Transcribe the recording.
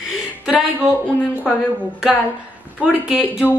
Traigo un enjuague bucal porque yo